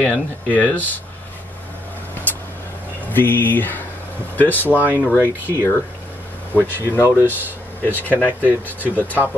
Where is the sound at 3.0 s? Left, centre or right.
Left.